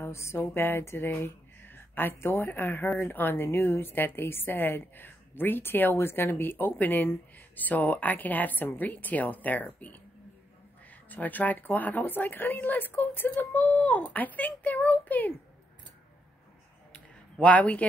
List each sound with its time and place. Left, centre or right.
0.1 s speech: left
0.4 s a woman's voice: left
16.9 s a sound: left